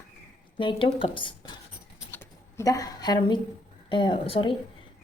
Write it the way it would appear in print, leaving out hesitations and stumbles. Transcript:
Knight of Cups, the Hermit, sorry.